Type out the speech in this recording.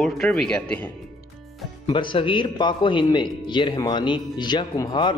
Porter भी कहते हैं। बरसगीर पाको हिंद में ये रहमानी या कुम्हार।